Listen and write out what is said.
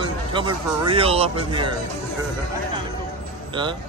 Coming for real up in here. Yeah.